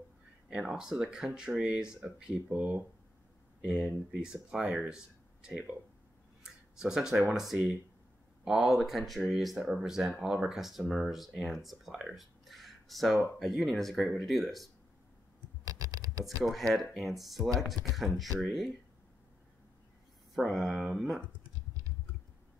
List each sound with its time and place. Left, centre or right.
0.5 s speech: centre
6.4 s a sound: centre
8.5 s speech: centre
15.6 s computer keyboard: right
16.4 s speech: centre
20.3 s speech: centre